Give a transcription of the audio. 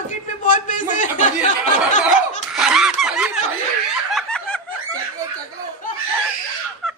Pocket में बहुत पैसे हैं। भाजी, भाजी, भाजी, चकलो चकलो।